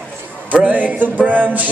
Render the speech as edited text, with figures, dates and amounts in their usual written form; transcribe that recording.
Break the branches.